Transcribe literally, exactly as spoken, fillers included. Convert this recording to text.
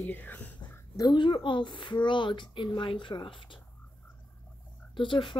Those are all frogs in Minecraft. Those are frogs.